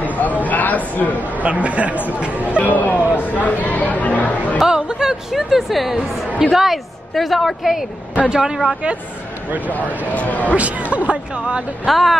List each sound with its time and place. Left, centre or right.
0.2 s a sound: left
1.3 s speech: right
2.4 s speech: left
4.6 s speech: centre
5.3 s a woman's voice: centre
8.3 s speech: centre
9.7 s speech: left
10.5 s speech: right
11.8 s speech: centre